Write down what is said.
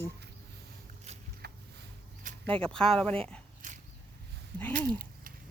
ได้กับข้าวแล้วปะเนี่ย นี่